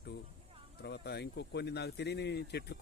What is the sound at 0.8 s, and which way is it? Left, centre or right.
Speech, left.